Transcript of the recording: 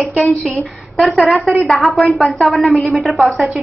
81 तर सरासरी 10.55 मिलीमीटर पावसाची.